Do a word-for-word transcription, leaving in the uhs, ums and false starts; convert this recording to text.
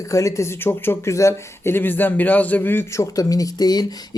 Kalitesi çok çok güzel. Elimizden biraz da büyük, çok da minik değil.